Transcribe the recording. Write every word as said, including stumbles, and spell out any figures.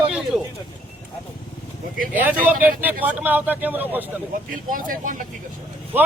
વકીલ છું. એડવોકેટ ને કોર્ટમાં આવતા કેમ રોકો છો તમે? વકીલ કોણ છે, કોણ નક્કી કરશે? કોણ?